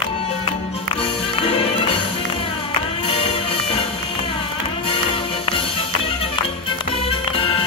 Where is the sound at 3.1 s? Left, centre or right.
Centre.